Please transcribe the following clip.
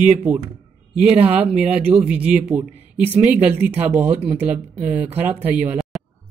Port, ये रहा मेरा जो VGA port, इसमें ही गलती था बहुत, मतलब ख़राब था ये वाला।